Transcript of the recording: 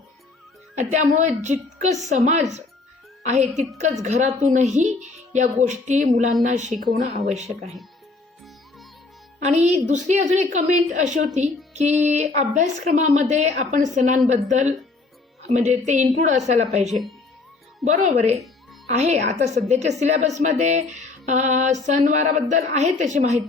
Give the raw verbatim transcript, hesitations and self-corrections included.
आणि त्यामुळं जितकं समाज आहे तितकंच घरातूनही या गोष्टी मुलांना शिकवणं आवश्यक आहे. आणि दुसरी अजून एक कमेंट अशी होती की अभ्यासक्रमामध्ये आपण सणांबद्दल म्हणजे ते इन्क्लूड असायला पाहिजे. बरोबर आहे आहे आता सध्याच्या सिलेबसमध्ये सणवाराबद्दल आहे त्याची माहिती.